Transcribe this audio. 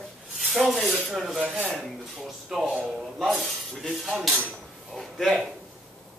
Show me the turn of a hand to forestall life with its honey of death.